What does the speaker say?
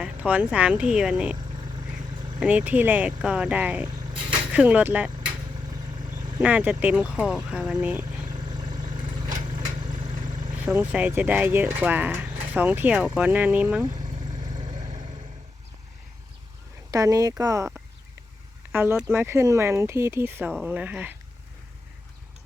ถอน3ที่วันนี้ อันนี้ที่แรกก็ได้ ครึ่งรถแล้ว น่าจะเต็มคอกค่ะวันนี้ สงสัยจะได้เยอะกว่า2เที่ยวก่อนหน้านี้มั้ง ตอนนี้ก็ เอารถมาขึ้นมันที่ที่2นะคะ